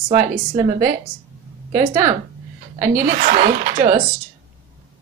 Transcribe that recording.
Slightly slimmer bit goes down. And you literally just